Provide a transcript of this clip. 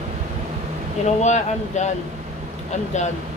You know what? I'm done. I'm done.